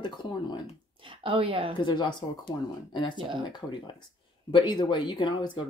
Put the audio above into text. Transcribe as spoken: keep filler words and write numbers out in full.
The corn one. Oh, yeah. Because there's also a corn one, and that's something Yeah. that Cody likes. But either way, you can always go to